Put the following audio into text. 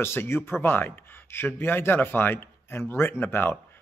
That you provide should be identified and written about.